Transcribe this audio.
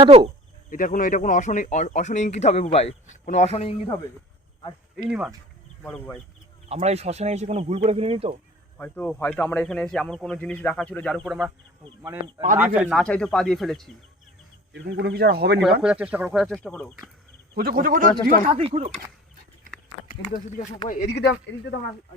তো এটা কোনো অশনি ইঙ্গিত হবে বুবাই, কোনো অশনি ইঙ্গিত হবে। আর এই নিমান বড় বুবাই, আমরা এই শ্মশানে এসে কোনো ভুল করে ফেলিনি তো? হয়তো আমরা এখানে এসে এমন কোনো জিনিস রাখা ছিল যার উপর আমরা মানে পা দিয়ে ফেলেছি। না চাইতে পা দিয়ে ফেলেছি। এরকম কোনো কিছু আর হবে না। খোঁজার চেষ্টা করো, খোঁজার চেষ্টা করো। খোঁজো খোঁজো খোঁজো, খোঁজার চেষ্টা করো। তাড়াতাড়ি খোঁজো। এদিকে আসো, এদিকে আসো, এদিকে দাও, এদিকে দাও।